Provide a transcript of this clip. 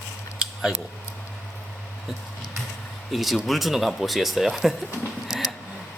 아이고, 이게 지금 물 주는 거 한번 보시겠어요?